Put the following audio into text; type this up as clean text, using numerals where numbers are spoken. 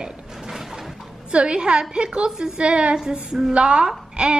So we have pickles, this is slaw, and